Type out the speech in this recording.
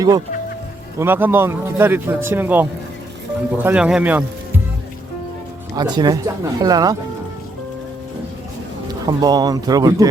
이거 음악 한번 기타리스트 치는 거 촬영하면 안 치네? 할라나? 한번 들어볼게요.